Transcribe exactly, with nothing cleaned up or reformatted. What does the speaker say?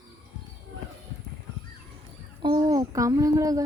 ও, কামরাঙা।